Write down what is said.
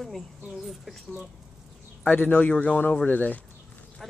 With me. I'm gonna go pick some up. I didn't know you were going over today. I